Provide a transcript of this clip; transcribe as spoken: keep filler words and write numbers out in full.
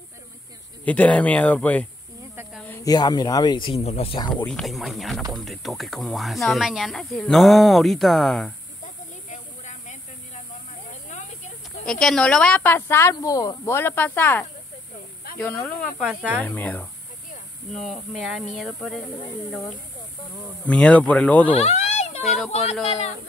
Y tenés miedo, pues. Y ah, mira, ve, si no lo haces ahorita y mañana cuando te toque, ¿cómo vas a hacer? No, mañana sí lo No, ahorita. Es que no lo voy a pasar, vos. Vos lo pasás. Yo no lo voy a pasar. Tienes miedo. No, me da miedo por el lodo. Miedo por el lodo. Pero por lo...